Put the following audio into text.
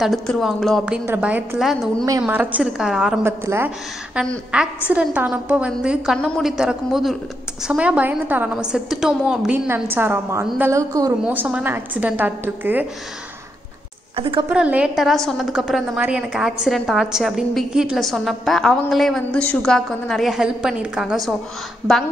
தடுத்துருவாங்களோ அப்படின்ற பயத்தில் அந்த உண்மையை மறைச்சிருக்காரு ஆரம்பத்தில். அண்ட் ஆக்சிடெண்ட் ஆனப்போ வந்து கண்ணை மூடி திறக்கும்போது செமையாக பயந்துட்டாரா, நம்ம செத்துட்டோமோ அப்படின்னு நினச்சாராமா. அந்தளவுக்கு ஒரு மோசமான ஆக்சிடெண்ட் ஆட்டிருக்கு. அதுக்கப்புறம் லேட்டராக சொன்னதுக்கப்புறம் இந்த மாதிரி எனக்கு ஆக்சிடெண்ட் ஆச்சு அப்படின்னு பிக் ஹிட்டில் சொன்னப்போ அவங்களே வந்து சுகாக்கு வந்து நிறைய ஹெல்ப் பண்ணியிருக்காங்க. ஸோ.